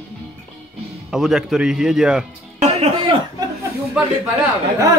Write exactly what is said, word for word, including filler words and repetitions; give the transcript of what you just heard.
A ľudia, ktorí ich jedia. Y un par de palabras.